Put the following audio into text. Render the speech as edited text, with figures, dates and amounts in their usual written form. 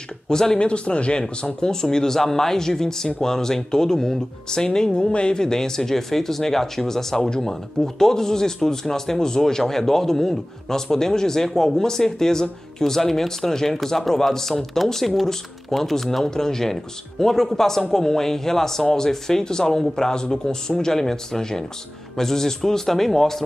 Os alimentos transgênicos são consumidos há mais de 25 anos em todo o mundo, sem nenhuma evidência de efeitos negativos à saúde humana. Por todos os estudos que nós temos hoje ao redor do mundo, nós podemos dizer com alguma certeza que os alimentos transgênicos aprovados são tão seguros quanto os não transgênicos. Uma preocupação comum é em relação aos efeitos a longo prazo do consumo de alimentos transgênicos, mas os estudos também mostram